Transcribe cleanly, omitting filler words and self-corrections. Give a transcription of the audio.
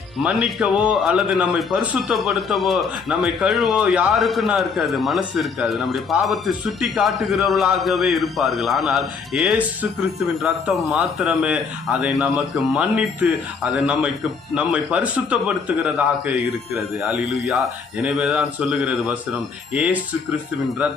மன்னிக்கவோ அல்லது நம்மை பரிசுத்தப்படுத்தவோ நம்மை கழுவோ யாருக்குன்னா இருக்காது, மனசு இருக்காது. நம்முடைய பாவத்தை சுட்டி காட்டுகிறவர்களாகவே இருப்பார்கள். ஆனால் இயேசு கிறிஸ்துவின் ரத்தம் மாத்திரமே அதை நமக்கு மன்னித்து அதை நம்மை பரிசுத்தப்படுத்துகிறதாக இருக்கிறது. அல்லேலூயா. எனவேதான் சொல்லுகிறது வசனம், இயேசு கிறிஸ்துவின்.